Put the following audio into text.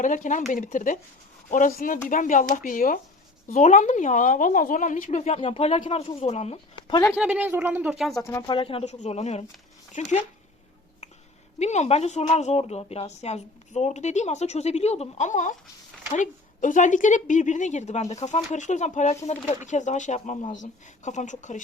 Paralel kenar mı beni bitirdi? Orasını bir ben bir Allah biliyor. Zorlandım ya. Vallahi zorlandım. Hiç blöf yapmıyorum. Paralel kenarda çok zorlandım. Paralel kenar benim en zorlandığım dörtgen zaten. Ben paralel kenarda çok zorlanıyorum. Çünkü bilmiyorum, bence sorular zordu biraz. Yani zordu dediğim aslında çözebiliyordum ama hani özellikler hep birbirine girdi bende. Kafam karıştı. O yüzden paralel kenarı biraz bir kez daha şey yapmam lazım. Kafam çok karıştı.